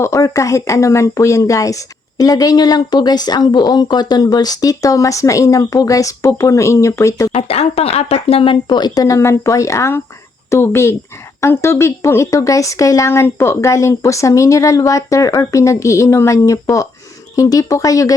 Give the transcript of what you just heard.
Or kahit ano man po yan guys. Ilagay nyo lang po guys ang buong cotton balls dito. Mas mainam po guys, pupunuin nyo po ito. At ang pang-apat naman po, ito naman po ay ang tubig. Ang tubig pong ito guys, kailangan po galing po sa mineral water or pinag-iinuman nyo po. Hindi po kayo guys